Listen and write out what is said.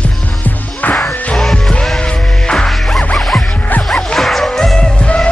(no speech)